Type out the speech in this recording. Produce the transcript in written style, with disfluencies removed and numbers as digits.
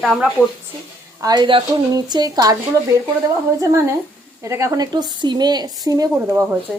এটা আমরা করছি। আর এই দেখো নিচে কাঠগুলো বের করে দেওয়া হয়েছে, মানে এটাকে এখন একটু সিমে সিমে করে দেওয়া হয়েছে।